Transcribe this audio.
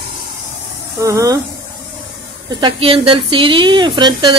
Ajá. Está aquí en Del City, enfrente.